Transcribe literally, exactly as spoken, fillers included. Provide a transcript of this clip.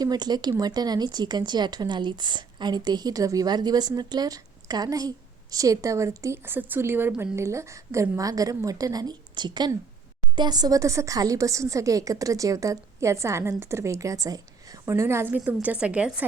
म्हटलं की मटण आणि चिकनची आठवण आलीच आणि तेही रविवार दिवस म्हटल्यावर का नाही, शेतावरती असं चुलीवर बनलेलं गरमागरम मटण आणि चिकन, त्यासोबत असं खाली बसून सगळे एकत्र जेवतात, याचा आनंद तर वेगळाच आहे. म्हणून आज मी तुमच्या सगळ्यांसाठी.